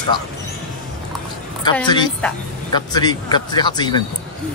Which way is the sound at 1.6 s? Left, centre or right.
Centre.